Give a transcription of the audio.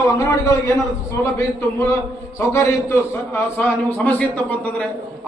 ಅಂಗನವಾಡಿಗಳಿಗೆ ಏನಾದ್ರು ಸೌಲಭ್ಯ ಇತ್ತು, ಮೂಲ ಸೌಕರ್ಯ ಇತ್ತು, ನಿಮ್ಗೆ ಸಮಸ್ಯೆ ಇತ್ತಪ್ಪ ಅಂತಂದ್ರೆ.